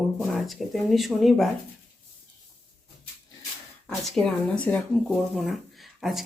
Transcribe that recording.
করবো না আজকে, তো এমনি শনিবার, আজকে রান্না সেরকম করবো না। আজকে।